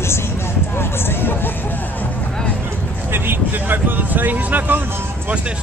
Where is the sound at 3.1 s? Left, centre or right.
Right.